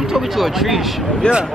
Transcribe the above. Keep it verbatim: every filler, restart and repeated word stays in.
I'm talking to a Trish. Yeah.